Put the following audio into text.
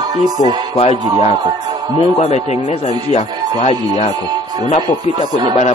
ipo kwa ajili yako. Mungu ametengeneza njia kwa ajili yako. Unapopita kwenye barabara.